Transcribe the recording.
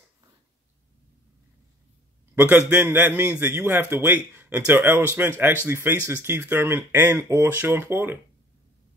Because then that means that you have to wait until Errol Spence actually faces Keith Thurman and or Shawn Porter.